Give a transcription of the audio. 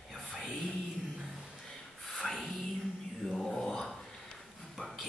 Ja, fein, fein, ja.